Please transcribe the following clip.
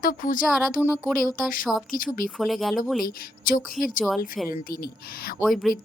তো পূজা আরাধনা করেও তার সব কিছু বিফলে গেল বলেই চোখের জল ফেলেন তিনি। ওই বৃদ্ধ।